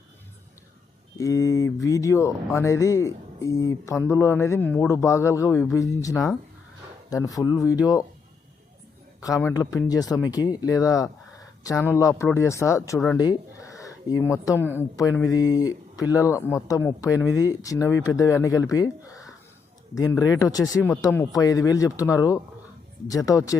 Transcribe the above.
ఈ వీడియో అనేది ఈ పందులు అనేది మూడు భాగాలుగా విభజించిన దాని ఫుల్ వీడియో కామెంట్లో పిన్ చేస్తా మీకు, లేదా ఛానల్లో అప్లోడ్ చేస్తా చూడండి. ఈ మొత్తం 38 పిల్లలు, మొత్తం 38 చిన్నవి పెద్దవి అన్నీ కలిపి దీని రేట్ వచ్చేసి మొత్తం 35,000 చెప్తున్నారు జత వచ్చేసి.